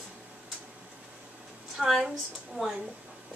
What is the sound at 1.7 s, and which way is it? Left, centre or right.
Speech, centre.